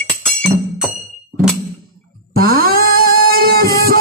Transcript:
ತಾಯಿ.